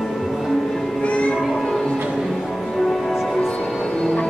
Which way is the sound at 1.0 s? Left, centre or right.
Left.